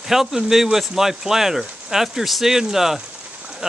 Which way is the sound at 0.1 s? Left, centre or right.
Centre.